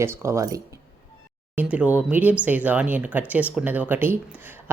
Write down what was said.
చేసుకోవాలి. ఇందులో medium size onion cut చేసుకున్నది ఒకటి.